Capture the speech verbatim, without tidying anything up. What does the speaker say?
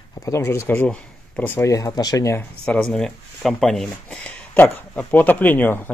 А потом уже расскажу про свои отношения с разными компаниями. Так, по отоплению.